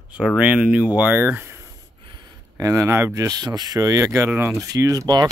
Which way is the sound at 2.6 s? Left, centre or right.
Right.